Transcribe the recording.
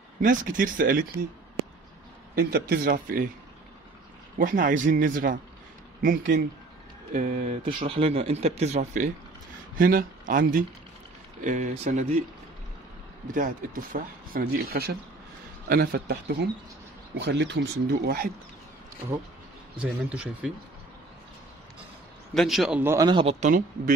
ناس كتير سألتني انت بتزرع في إيه، وإحنا عايزين نزرع، ممكن تشرح لنا انت بتزرع في إيه؟ هنا عندي صناديق بتاعة التفاح، صناديق الخشب، أنا فتحتهم وخليتهم صندوق واحد اهو زي ما أنتم شايفين. ده ان شاء الله أنا هبطنه.